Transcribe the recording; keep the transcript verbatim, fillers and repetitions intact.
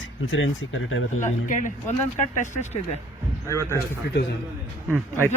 Insurance correct ಐವತ್ತು. ಕೇಳಿ, ಒಂದೊಂದು ಕಟ್ ಎಷ್ಟೆಷ್ಟಿದೆ? Fifty thousand. ಹ್ಞೂ, ಆಯ್ತು.